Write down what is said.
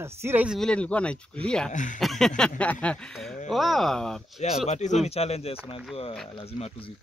Si rahisi vile nilikuwa naichukulia. Wow. Yeah, but hizo ni challenges, unajua lazima tu.